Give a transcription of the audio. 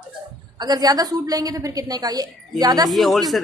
अगर ज़्यादा सूट लेंगे तो फिर कितने का? ये ज़्यादा ये होलसेल।